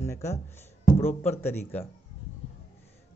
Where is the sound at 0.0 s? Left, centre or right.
Centre.